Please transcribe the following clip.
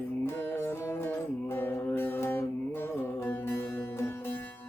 Anlayan var mı?